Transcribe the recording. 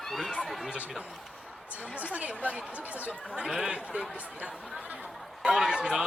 오른 용의자십니다. 자, 수상의 영광이 계속해서 좀 기대해 보겠습니다. 응원하겠습니다.